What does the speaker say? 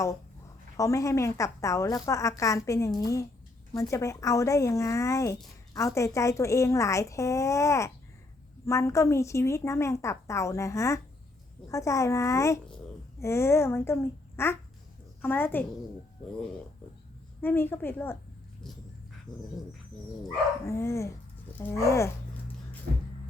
เขาไม่ให้แมงตับเต่าแล้วก็อาการเป็นอย่างนี้ มันจะไปเอาได้ยังไง เอาแต่ใจตัวเองหลายแท้ มันก็มีชีวิตนะแมงตับเต่านะฮะ เข้าใจไหม เออ มันก็มี ฮะ เอามาแล้วติ ไม่มีก็ปิดรถ เออ เออ